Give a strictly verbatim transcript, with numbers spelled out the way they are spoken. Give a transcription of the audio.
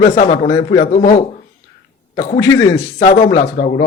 ပဲစမှာတော်လှန်ရေးအဖွဲ့ကသို့မဟုတ်တခုချင်းစီစားတော့မလားဆိုတာကိုတော့။